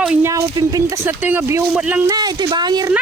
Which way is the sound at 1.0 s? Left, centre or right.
Right.